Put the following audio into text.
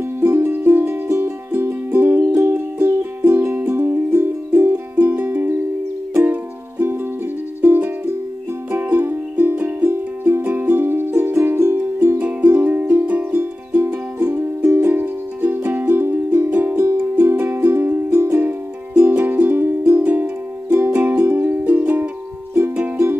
(no speech)